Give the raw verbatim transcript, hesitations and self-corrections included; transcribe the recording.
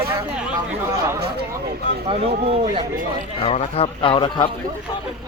เอาละครับ เอาละครับ